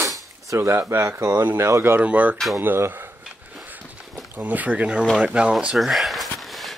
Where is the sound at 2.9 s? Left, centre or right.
Right.